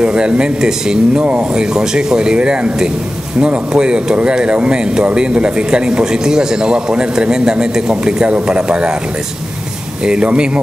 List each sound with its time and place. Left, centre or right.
0.0 s speech: centre
10.0 s speech: centre